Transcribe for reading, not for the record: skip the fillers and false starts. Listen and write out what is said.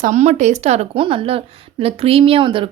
செம்ம டேஸ்ட்டாக இருக்கும். நல்லா நல்லா க்ரீமியாக வந்துருக்கும்.